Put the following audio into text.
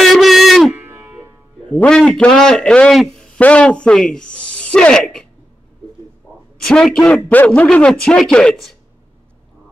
Baby! We got a filthy, sick ticket, but look at the ticket.